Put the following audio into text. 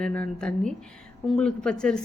நான் தண்ணி. உங்களுக்கு பச்சரிசி.